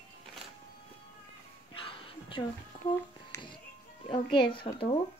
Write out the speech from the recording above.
주고 여기에서도.